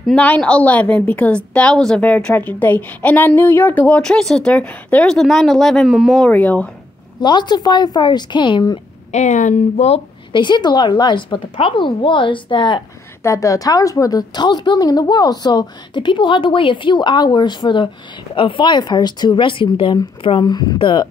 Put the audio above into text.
9/11, because that was a very tragic day. And at New York, the World Trade Center, there's the 9/11 Memorial. Lots of firefighters came, and, well, they saved a lot of lives, but the problem was that the towers were the tallest building in the world, so the people had to wait a few hours for the firefighters to rescue them from the